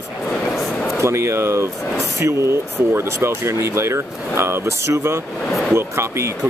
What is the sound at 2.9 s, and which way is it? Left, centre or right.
Speech, right.